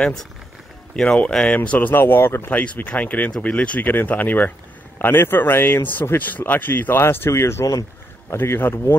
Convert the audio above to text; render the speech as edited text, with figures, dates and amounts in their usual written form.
You know, so there's no awkward place we can't get into. We literally get into anywhere. And if it rains, which actually the last 2 years running, I think we've had one.